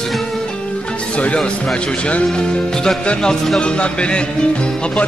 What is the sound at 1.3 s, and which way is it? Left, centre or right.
A man's voice, centre.